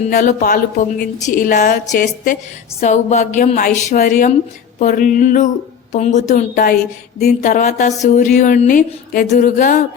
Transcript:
గిన్నెలో పాలు పొంగించి ఇలా చేస్తే సౌభాగ్యం, ఐశ్వర్యం పొర్లు పొంగుతూ ఉంటాయి. దీని తర్వాత సూర్యుడిని ఎదురుగా.